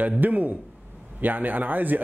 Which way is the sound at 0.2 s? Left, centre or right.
Right.